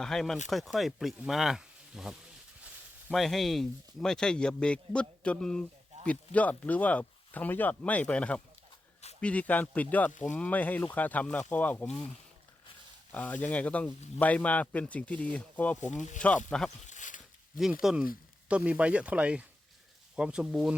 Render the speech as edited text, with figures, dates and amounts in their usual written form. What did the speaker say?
ให้มันค่อยๆปริมานะครับ ไม่ใช่เหยียบเบรกบึดจนปิดยอดหรือว่าทำให้ยอดไหม้ไปนะครับ วิธีการปิดยอดผมไม่ให้ลูกค้าทำนะ เพราะว่าผม ยังไงก็ต้องใบมาเป็นสิ่งที่ดี เพราะว่าผมชอบนะครับ ยิ่งต้นมีใบเยอะเท่าไหร่ ความสมบูรณ์